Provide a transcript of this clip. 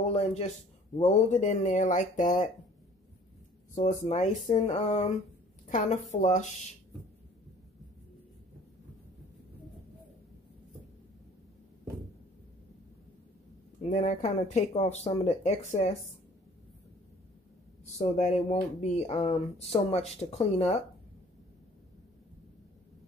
And just rolled it in there like that, so it's nice and kind of flush. And then I kind of take off some of the excess so that it won't be so much to clean up.